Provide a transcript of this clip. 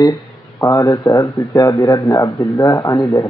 قال سألت جابر بن عبد الله عن.